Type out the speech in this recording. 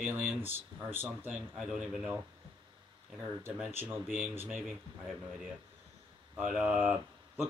Aliens or something. I don't even know. Interdimensional beings, maybe. I have no idea. But look.